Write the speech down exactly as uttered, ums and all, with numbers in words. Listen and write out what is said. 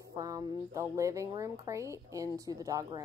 From the living room crate into the dog room.